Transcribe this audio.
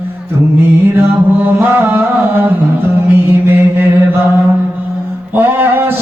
তুমি রহমান, তুমি মেহেরবান।